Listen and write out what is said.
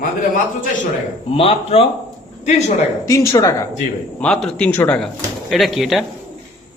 মাদিরা মাত্র 400 টাকা। মাত্র 300 টাকা। 300 টাকা। জি ভাই। মাত্র 300 টাকা। এটা কি এটা?